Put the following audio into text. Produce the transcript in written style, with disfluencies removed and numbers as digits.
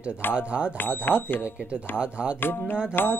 धा धा धा धा तिरकिट धा धा धिन्ना धा।